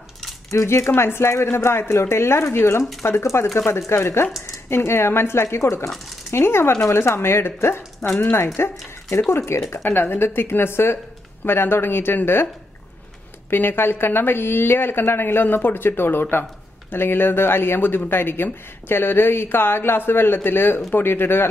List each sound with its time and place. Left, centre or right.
0.5 s speech: left
3.0 s speech: left
3.5 s speech: left
6.3 s speech: left
9.8 s speech: left
13.5 s speech: left